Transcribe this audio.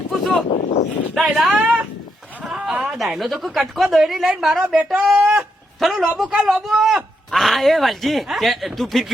પૂછું ડાયલા, આ ડાયલો તો કોઈ કટકો દોરી લઈને મારો બેટો થોડું લોબુ કા લોબુ. હા, એ વાલજી, તું ફિરકી.